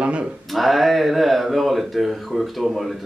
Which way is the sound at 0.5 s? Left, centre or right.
Centre.